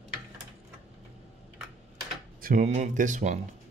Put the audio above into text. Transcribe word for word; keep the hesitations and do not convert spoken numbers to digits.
To remove this one,